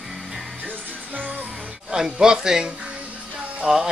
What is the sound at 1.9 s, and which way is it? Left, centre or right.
A man's voice, centre.